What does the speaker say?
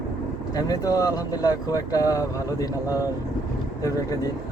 এমনি তো আলহামদুলিল্লাহ খুব একটা ভালো দিন, আল্লাহর একটা দিন।